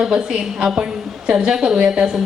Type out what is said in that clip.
बसीन, आपण चर्चा करूया त्या.